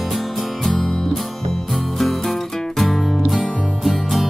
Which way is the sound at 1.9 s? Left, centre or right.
Centre.